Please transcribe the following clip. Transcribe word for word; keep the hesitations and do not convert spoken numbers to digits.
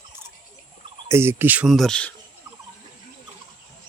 এই যে কি সুন্দর।